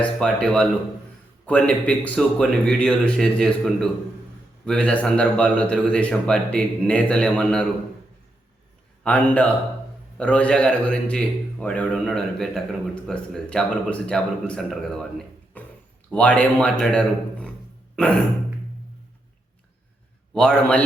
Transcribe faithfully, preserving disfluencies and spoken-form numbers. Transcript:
Party వాళ్ళు కొన్ని pics, కొన్ని వీడియోలు షేర్ చేసుకుంటూ వివిధ సందర్భాల్లో తెలుగుదేశం పార్టీ నేతలు ఏమన్నారు, అండ్ రోజా గారి గురించి వాడు ఎవడు ఉన్నాడు అని పేరు టక్కన గుర్తుకొస్తలేదు, చేపల పులుసు చేపల పులుసు అంటారు కదా వాడిని, వాడేం మాట్లాడారు, వాడు మళ్ళీ.